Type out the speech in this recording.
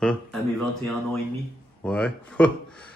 Hein? À mes 21 ans et demi. Ouais.